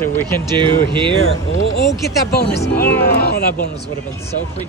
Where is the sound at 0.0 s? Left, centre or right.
Centre.